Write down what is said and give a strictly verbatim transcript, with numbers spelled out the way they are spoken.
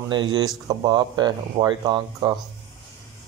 ये इसका बाप है वाइट आंख का।